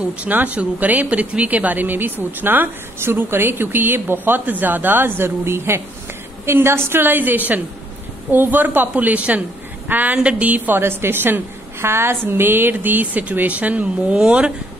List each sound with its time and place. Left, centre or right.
0.2 s a woman's voice: right
8.9 s a woman's voice: right
14.1 s a woman's voice: right